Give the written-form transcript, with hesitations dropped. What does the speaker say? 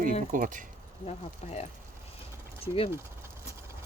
입을 것 같아. 나 바빠요. 지금.